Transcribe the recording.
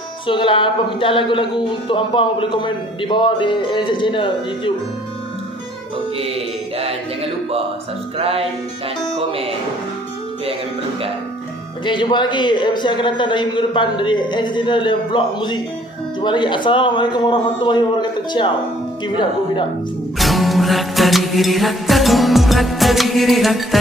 So kalau apa minta lagu-lagu untuk hampa, boleh komen di bawah di NZ Channel YouTube. Okey, dan jangan lupa subscribe dan komen. Itu yang kami perlukan. Okey, jumpa lagi episode akan datang dari minggu depan dari NZ Channel dan vlog muzik. Jumpa lagi. Assalamualaikum warahmatullahi wabarakatuh. Ciao. Keep it up, keep it up.